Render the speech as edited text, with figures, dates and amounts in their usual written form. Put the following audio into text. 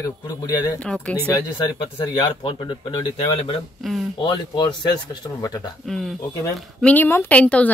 கொடுக்க முடியாது. நீங்க 5 சாரி 10 சாரி யார் ஃபோன் பண்ண வேண்டிய தேவையில்லை madam. Only for sales customer மட்டும் தான். Okay ma'am. Minimum 10,000.